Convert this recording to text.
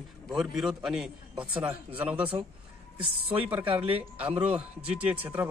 घोर विरोध अनि भत्सना जनाउँदछौँ। सोही प्रकारले हाम्रो जीटीए क्षेत्र।